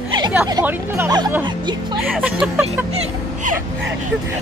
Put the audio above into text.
야, 버린 줄 알았어.